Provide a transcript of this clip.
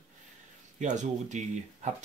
Ja, so die